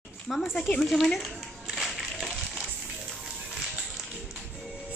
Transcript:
Mama sakit macam mana?